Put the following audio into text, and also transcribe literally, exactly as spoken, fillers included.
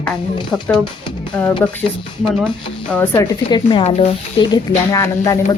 आणि फक्त बक्षीस म्हणून सर्टिफिकेट मिळालं, ते घेतले आणि आनंदाने मग.